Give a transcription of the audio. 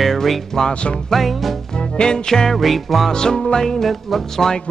Cherry Blossom Lane, in Cherry Blossom Lane, it looks like.